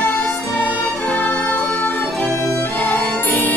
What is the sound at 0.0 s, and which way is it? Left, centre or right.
Music, left.